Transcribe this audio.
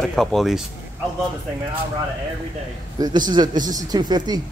A couple of these. I love this thing, man. I ride it every day. Is this a 250?